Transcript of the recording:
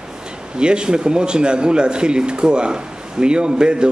יש מקומות שנהגו להתחיל לתקוע מיום ב'.